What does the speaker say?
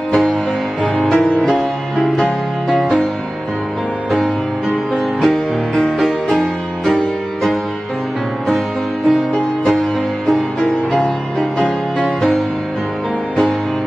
(no speech)